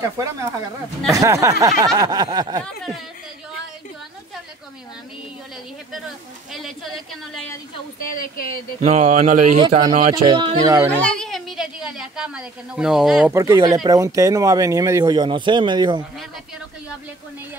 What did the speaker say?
Que afuera me vas a agarrar. No, pero yo anoche hablé con mi mami y yo le dije, pero el hecho de que no le haya dicho a usted de que... No, no le dijiste anoche. No iba a venir. No le dije, mire, dígale a Cama de que no voy a llegar. No, porque yo le pregunté, no va a venir, me dijo, yo no sé, me dijo. Me refiero que yo hablé con ella.